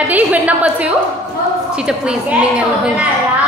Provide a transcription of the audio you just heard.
Ready with number 2? Teacher, please, Minh and Hưng.